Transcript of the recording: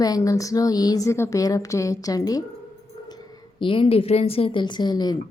బ్యాంగిల్స్లో ఈజీగా పేరప్ చేయొచ్చండి. ఏం డిఫరెన్సే తెలిసేలేదు.